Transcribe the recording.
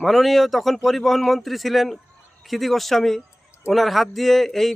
মাননীয় তখন পরিবহন মন্ত্রী ছিলেন ক্ষিতি গোস্বামী, ওনার হাত দিয়ে এই